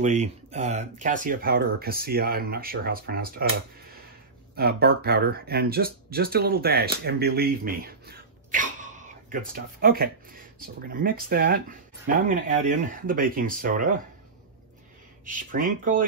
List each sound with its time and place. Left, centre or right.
0.0 s speech: centre
4.6 s speech: right
15.2 s speech: right